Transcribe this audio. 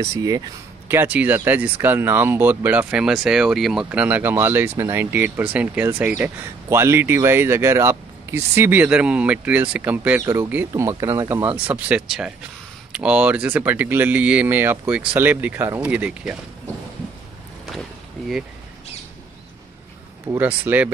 ये क्या चीज़ आता है जिसका नाम बहुत बड़ा फेमस है और ये मकराना का माल है, इसमें 98% कैल्साइट है। क्वालिटी वाइज अगर आप किसी भी अदर मटेरियल से कंपेयर करोगे तो मकराना का माल सबसे अच्छा है। और जैसे पर्टिकुलरली ये मैं आपको एक स्लैब दिखा रहा हूँ, ये देखिए आप, ये पूरा स्लैब।